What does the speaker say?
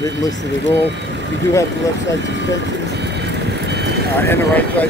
It listed at all. You do have the left side suspension and the right side.